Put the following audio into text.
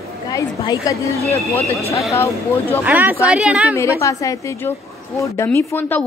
Guys भाई का दिल जो है बहुत अच्छा था, वो जो अपना दुकान छोड़ के मेरे पास आए थे, जो वो डमी फोन था।